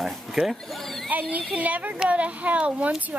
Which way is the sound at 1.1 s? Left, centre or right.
Right.